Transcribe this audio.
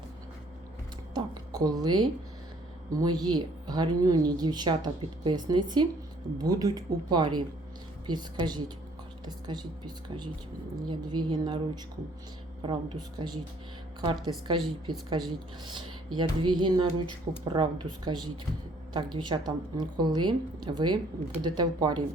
Так, коли мої гарнюні дівчата-підписниці будуть у парі? Підскажіть. Карти, скажіть, підскажіть. Ядвіги на ручку, правду скажіть. Карти, скажіть, підскажіть. Ядвіги на ручку, правду скажіть. Так, дівчата, коли ви будете в парі?